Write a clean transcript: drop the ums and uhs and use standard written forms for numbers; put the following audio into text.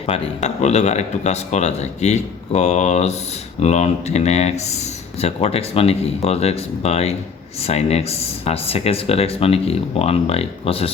পারি। তারপর দেখো, আরেকটু কাজ করা যায় কি? Cos ln tan x। আচ্ছা, কট এক্স মানে কি? Cos x by sine x। R sec square x মানে কি? One by cos.